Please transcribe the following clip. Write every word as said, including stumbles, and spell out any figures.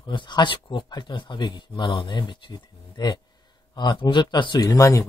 사십구억 팔천사백이십만 원에 매출이 됐는데, 아, 동접자 수 일만이고요.